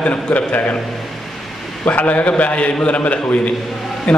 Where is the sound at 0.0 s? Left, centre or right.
Left.